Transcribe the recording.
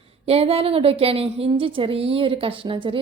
ഏതായാലും ഇങ്ങോട്ട് നോക്കിയാണ്, ഇഞ്ചി ചെറിയൊരു കഷ്ണം, ചെറിയ.